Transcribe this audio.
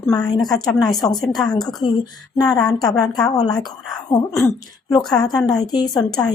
หมายนะคะจำหน่าย 2 เส้นทางก็คือหน้าร้านกับร้านค้าออนไลน์ของเรา ลูกค้าท่านใดที่สนใจ